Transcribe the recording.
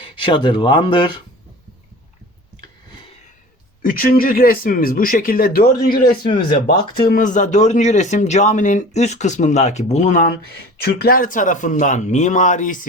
Şadırvandır. Üçüncü resmimiz bu şekilde. Dördüncü resmimize baktığımızda dördüncü resim caminin üst kısmındaki bulunan Türkler tarafından mimarisi.